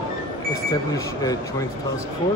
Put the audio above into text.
Establish a joint task force.